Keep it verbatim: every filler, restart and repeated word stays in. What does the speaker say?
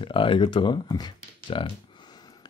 아, 이것도 자.